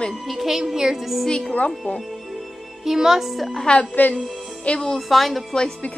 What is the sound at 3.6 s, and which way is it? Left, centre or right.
Speech, left.